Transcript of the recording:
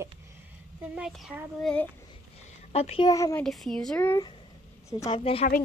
Then my tablet. Up here I have my diffuser, since I've been having